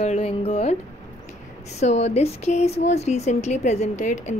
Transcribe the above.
You're doing good. So this case was recently presented in